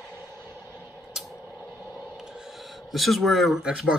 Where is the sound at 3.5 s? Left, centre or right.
Centre.